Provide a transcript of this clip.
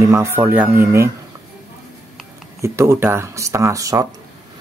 5 volt yang ini itu udah setengah short.